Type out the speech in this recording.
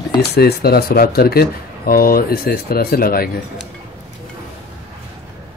इससे इस तरह सुराख करके और इसे इस तरह से लगाएंगे।